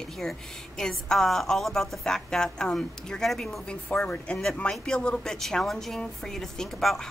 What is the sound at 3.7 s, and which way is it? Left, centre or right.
Speech, centre.